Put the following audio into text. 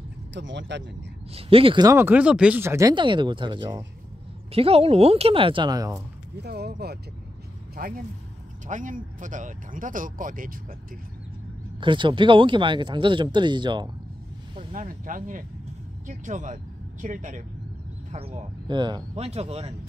더 못 땄는데. 여기 그나마 그래도 배수 잘 된 땅에도 그렇다, 그죠? 비가 오늘 원캐 많이 왔잖아요. 비도 오고, 작년보다 당도도 없고, 대추 같아. 그렇죠. 비가 원캐 많이 당도도 좀 떨어지죠. 그래서 나는 작년에 직초만 7월달에 팔고, 예. 원초 그거는.